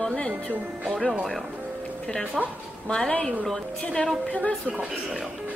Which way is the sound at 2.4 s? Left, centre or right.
Centre.